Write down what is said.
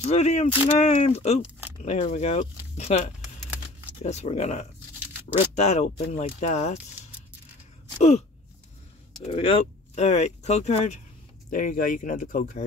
Obsidian Flames. Oh, there we go. Guess we're gonna rip that open like that. Ooh, there we go. All right, code card. There you go. You can have the code card.